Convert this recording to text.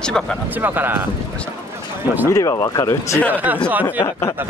千葉から。千葉から。もう見ればわかる千葉。そう、千葉。